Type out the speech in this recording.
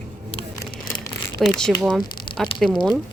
Печиво Артемон.